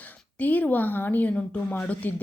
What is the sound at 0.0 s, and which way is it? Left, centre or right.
Speech, left.